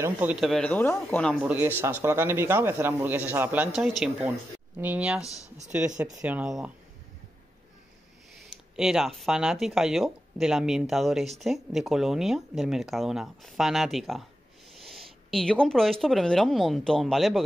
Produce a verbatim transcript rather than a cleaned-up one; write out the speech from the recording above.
Un poquito de verdura con hamburguesas. Con la carne picada voy a hacer hamburguesas a la plancha y chimpún. Niñas, estoy decepcionada. Era fanática yo del ambientador este de Colonia del Mercadona. Fanática. Y yo compro esto, pero me dura un montón, ¿vale? Porque